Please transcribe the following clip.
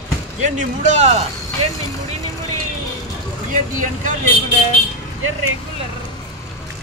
ये निमुड़ा। ये निमुड़ी निमुड़ी। ये डीएन का रेगुलर। ये रेगुलर।